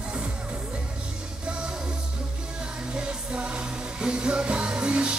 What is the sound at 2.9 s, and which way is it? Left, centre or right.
Music, right.